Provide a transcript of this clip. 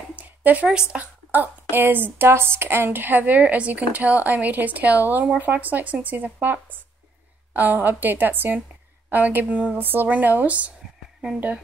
The first up is Dusk and Heather. As you can tell, I made his tail a little more fox-like since he's a fox. I'll update that soon. I'll give him a little silver nose. And